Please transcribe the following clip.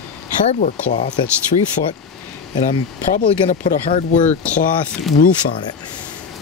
Hardware cloth that's 3 foot, and I'm probably going to put a hardware cloth roof on it.